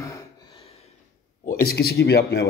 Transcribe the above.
O eskisi gibi yapmaya.